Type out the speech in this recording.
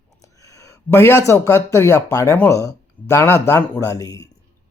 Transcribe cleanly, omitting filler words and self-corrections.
भैया चौकात तर या पाण्यामुळं दाणादाण उडाली.